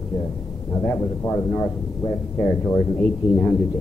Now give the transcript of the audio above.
Now that was a part of the Northwest Territory from 1800 to